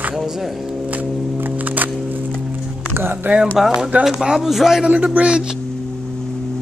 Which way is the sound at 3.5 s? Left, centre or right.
Centre.